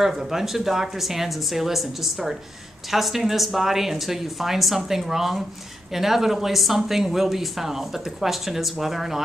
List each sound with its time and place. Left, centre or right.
0.0 s speech: centre